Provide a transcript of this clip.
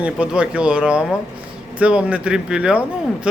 По 2 кілограма. Це вам не тремпеля, ну це.